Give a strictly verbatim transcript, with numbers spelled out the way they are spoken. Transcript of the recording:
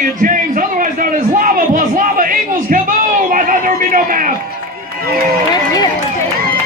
James, otherwise known as Lava plus Lava equals Kaboom! I thought there would be no math.